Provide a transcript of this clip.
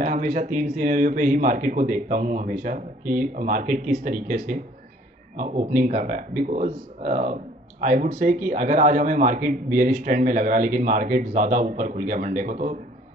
मैं हमेशा तीन सिनेरियो पे ही मार्केट को देखता हूँ हमेशा कि मार्केट किस तरीके से ओपनिंग कर रहा है। Because I would say कि अगर आज हमें market bearish trend में लग रहा है लेकिन मार्केट ज़्यादा ऊपर खुल गया मंडे को, तो।